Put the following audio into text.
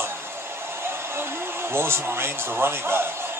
Wilson remains the running back.